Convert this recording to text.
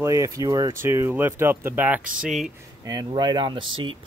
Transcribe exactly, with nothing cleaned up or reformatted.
If you were to lift up the back seat and right on the seat